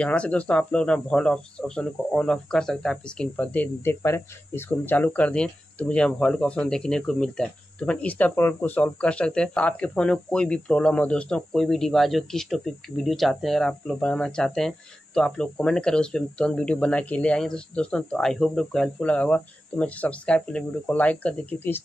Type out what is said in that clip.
यहाँ से दोस्तों आप लोग ना वॉल्ट ऑप्शन को ऑन ऑफ कर सकते हैं। आप स्क्रीन पर देख पा रहे हैं, इसको हम चालू कर दिए तो मुझे यहाँ वॉल्ट का ऑप्शन देखने को मिलता है। तो फ्रेंड इस तरह प्रॉब्लम को सॉल्व कर सकते हैं। आपके फ़ोन में कोई भी प्रॉब्लम हो दोस्तों, कोई भी डिवाइस हो, किस टॉपिक की वीडियो चाहते हैं, अगर आप लोग बनाना चाहते हैं तो आप लोग कमेंट करें, उस पर हम तुरंत वीडियो बना के ले आएंगे दोस्तों। तो I hope आपको हेल्पफुल लगा होगा। तो मैं सब्सक्राइब कर ले, वीडियो को लाइक कर दे, क्योंकि इस